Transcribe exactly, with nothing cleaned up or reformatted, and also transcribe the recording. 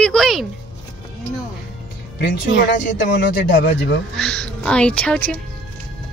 Going? No. Prinsu ଗଣା ଅଛି ତ ମନେ ଅଛି ଢାବା ଯିବ। ଇଚ୍ଛା ହଉଛି।